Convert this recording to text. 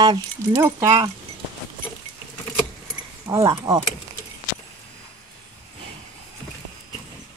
Do meu carro. Olha lá, ó.